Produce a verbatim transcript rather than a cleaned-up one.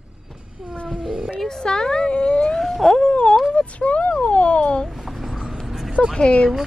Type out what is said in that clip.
Mommy. Are you sad? Oh, what's wrong? It's okay.